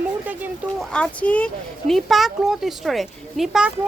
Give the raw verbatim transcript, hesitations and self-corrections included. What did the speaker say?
মুহূর্তে কিন্তু আছি নিপা ক্লথ স্টোরে। নিপা।